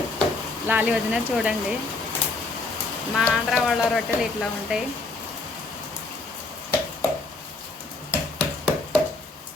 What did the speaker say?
లాలి వదిన చూడండి, మా ఆంధ్ర వాళ్ళ రొట్టెలు ఇట్లా ఉంటాయి.